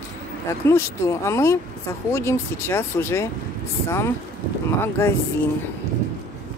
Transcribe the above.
Так, ну что, а мы заходим сейчас уже в сам магазин.